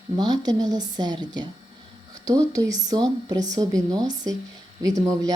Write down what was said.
Мати милосердя, хто той сон при собі носить, відмовляє.